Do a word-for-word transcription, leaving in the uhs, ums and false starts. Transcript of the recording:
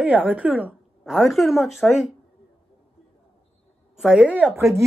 Arrête-le là. Arrête-le le match, ça y est. Ça y est, après dix.